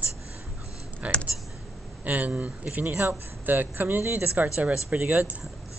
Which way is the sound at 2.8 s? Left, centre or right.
Right.